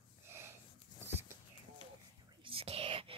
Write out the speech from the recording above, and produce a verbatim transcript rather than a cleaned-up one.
Scary, scary.